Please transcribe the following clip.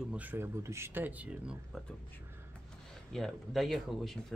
Думал, что я буду читать, ну, потом. Я доехал, в общем-то.